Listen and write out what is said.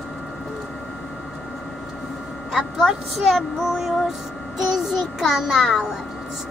Já potřebuju čtyři kanály.